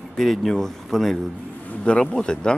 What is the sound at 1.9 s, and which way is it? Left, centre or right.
Speech, centre.